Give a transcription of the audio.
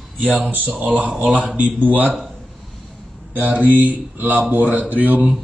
Yang seolah-olah dibuat dari laboratorium.